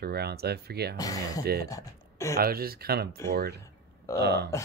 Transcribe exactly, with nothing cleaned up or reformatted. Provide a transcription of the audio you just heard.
Rounds. I forget how many I did. I was just kind of bored. Um,